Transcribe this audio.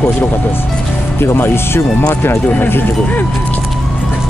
構広かったです。っていうかまあ一周も回ってないけどね、結局。